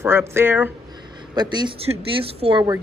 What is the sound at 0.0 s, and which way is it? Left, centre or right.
A woman's voice, centre.